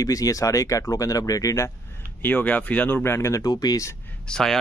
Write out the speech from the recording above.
Piece, ये सारे catalogue के अंदर अपडेटेड है। ये हो गया फिजानूर ब्रांड के अंदर 2 पीस, साया।